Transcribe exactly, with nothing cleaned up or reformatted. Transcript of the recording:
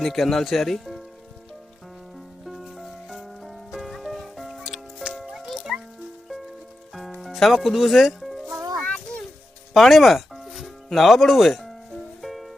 ની કેનાલ છે યારી. શામાં કૂદવું છે? પાણીમાં નાવા પડવું હોય.